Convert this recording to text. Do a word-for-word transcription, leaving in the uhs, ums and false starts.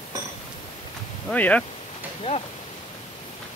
Oh yeah. Yeah.